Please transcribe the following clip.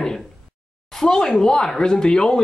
Flowing water isn't the only